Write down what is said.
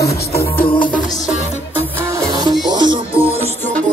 Όσο μπορείς πιο.